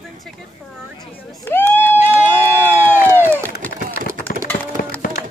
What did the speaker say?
Ticket for RTOC.